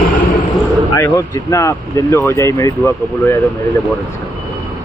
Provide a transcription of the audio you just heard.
I hope जितना जल्दी हो जाए, मेरी दुआ कबूल हो जाए तो मेरे लिए बहुत अच्छा।